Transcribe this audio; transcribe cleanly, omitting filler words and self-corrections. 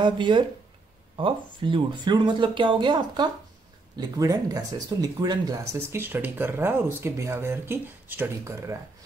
Behaviour of fluid. Fluid मतलब क्या हो गया आपका? Liquid and gases. तो liquid and gases की स्टडी कर रहा है और उसके बिहेवियर की स्टडी कर रहा है।